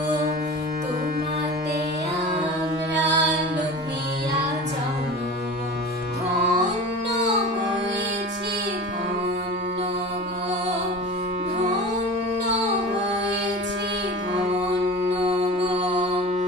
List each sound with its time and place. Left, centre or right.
3.0 s music: right
15.2 s mantra: right